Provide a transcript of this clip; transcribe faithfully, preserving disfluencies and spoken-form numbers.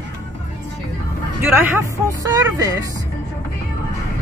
That's true. Dude, I have full service.